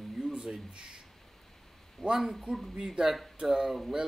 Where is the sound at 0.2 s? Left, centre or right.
Right.